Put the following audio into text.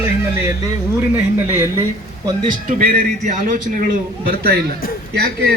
ಹಿನ್ನೆಲೆಯಲ್ಲಿ, ಊರಿನ ಹಿನ್ನೆಲೆಯಲ್ಲಿ ಒಂದಿಷ್ಟು ಬೇರೆ ರೀತಿಯ ಆಲೋಚನೆಗಳು ಬರ್ತಾ ಇಲ್ಲ. ಯಾಕೆ?